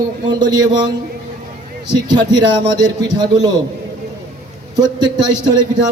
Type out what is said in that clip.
মণ্ডলী এবং শিক্ষার্থীরা আমাদের পিঠাগুলো প্রত্যেকটা স্টলে পিঠা।